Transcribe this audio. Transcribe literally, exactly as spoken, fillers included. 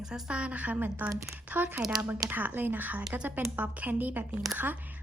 ซ่าๆนะคะ เหมือนตอนทอดไข่ดาวบนกระทะเลยนะคะ ก็จะเป็น pop candy แบบนี้นะคะ